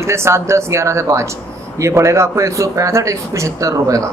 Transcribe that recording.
7 10 11 से 5, ये पड़ेगा आपको 165 175 रुपये का।